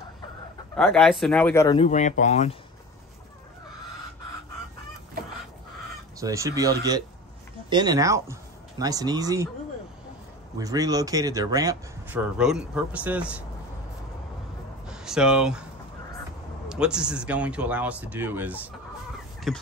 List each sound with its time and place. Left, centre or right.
0.7 s speech: centre
1.9 s speech: left
6.1 s speech: centre
10.6 s speech: centre
14.9 s speech: centre
16.6 s speech: centre